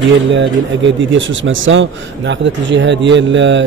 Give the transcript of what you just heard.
ديال اكادير ديال سوس ماسة، انعقدت الجهة ديال.